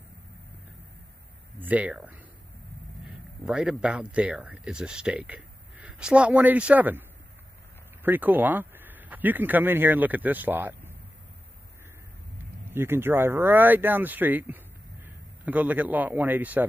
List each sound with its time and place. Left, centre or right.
1.6 s speech: centre
3.4 s speech: centre
12.7 s speech: centre